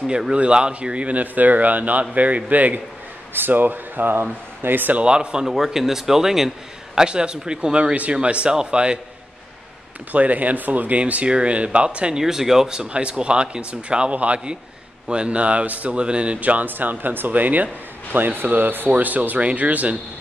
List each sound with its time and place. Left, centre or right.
0.0 s speech: centre; by 2.8 s right
3.3 s speech: right
5.0 s speech: right
5.5 s speech: centre
7.0 s speech: right
10.1 s speech: right
11.2 s speech: right
12.2 s speech: centre; by 16.0 s right
16.0 s speech: right
16.3 s speech: right
18.9 s speech: right